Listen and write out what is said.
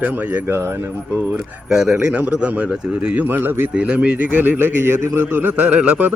ഗാനം പോലും കരളിനമൃതമഴ ചുരിയുമളവി തിലമിഴികളിളകിയതി മൃദുല തരളപദ.